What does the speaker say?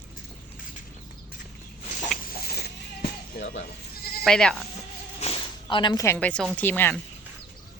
ไปแล้ว เอาน้ำแข็งไปส่งทีมงาน